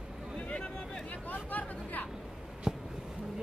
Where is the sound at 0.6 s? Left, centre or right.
Centre.